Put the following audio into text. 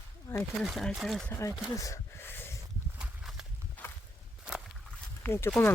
알 들었어, 알 들었어, 알 들었어. 조그만.